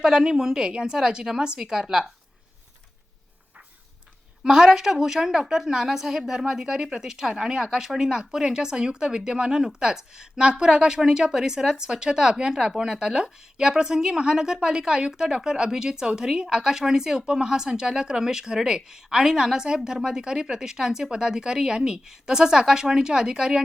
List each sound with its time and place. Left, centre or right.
0.0 s speech: centre
4.4 s speech: centre